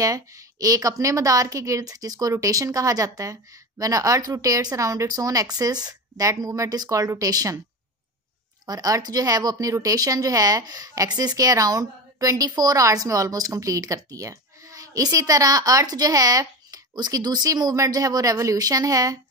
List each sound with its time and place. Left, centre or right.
0.0 s speech: right
8.6 s speech: right